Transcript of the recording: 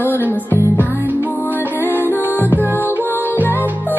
In my skin. I'm more than a girl, won't let the